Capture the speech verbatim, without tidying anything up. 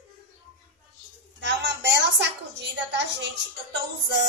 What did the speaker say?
Dá uma bela sacudida, tá, gente? Eu tô usando.